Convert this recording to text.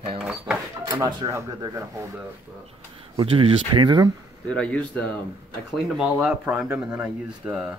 Panels, but I'm not sure how good they're gonna hold up. But What did you just painted them? Dude, I used I cleaned them all up, primed them, and then I used.